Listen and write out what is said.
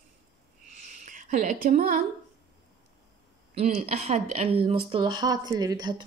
هلا كمان من أحد المصطلحات اللي بدها.